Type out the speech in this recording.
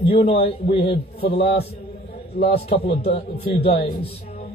You and I, we have for the last couple of few days.